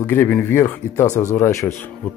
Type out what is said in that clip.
Гребень вверх и таз разворачивать вот.